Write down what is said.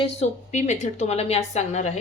सोपी मेथड तुम्हाला मी आज सांगणार आहे.